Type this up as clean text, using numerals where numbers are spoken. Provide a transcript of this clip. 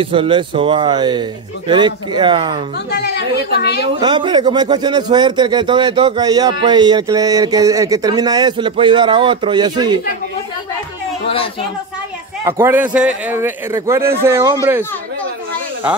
Solo eso va, pero es que, no, pero como es cuestión de suerte, el que le toca, le toca y ya, pues, y el que termina eso le puede ayudar a otro y así. Acuérdense, recuérdense, hombres.